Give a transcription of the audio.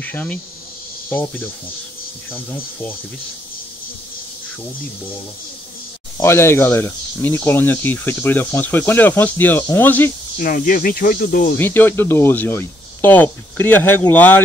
Enxame top, Delfonso. Enxamezão forte, viu? Show de bola. Olha aí, galera. Mini colônia aqui feita por Ildefonso. Foi quando, Ildefonso? Dia 11? Não, dia 28 do 12. 28 do 12, olha. Top. Cria regular.